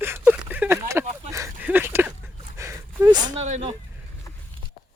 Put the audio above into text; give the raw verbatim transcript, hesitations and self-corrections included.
নাই, মাছ নাই।